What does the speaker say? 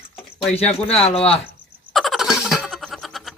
પૈસા કોને હાલવા?